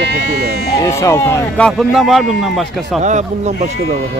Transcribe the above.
5-6 ay. Qapında var bundan başqa satdıq. Hə, bundan başqa da var.